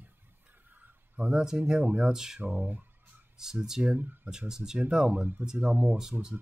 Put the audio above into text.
好，那今天我们要求时间，求时间，但我们不知道末速是。